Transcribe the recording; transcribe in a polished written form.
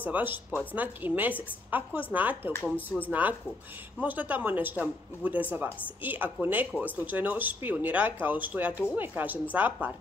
Za vaš podznak i mesec, ako znate u kom su znaku, možda tamo nešto bude za vas. I ako neko slučajno špijunira, kao što ja to uvek kažem za.